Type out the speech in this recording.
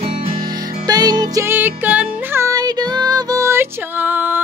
Tình chỉ cần hai đứa vui trọn.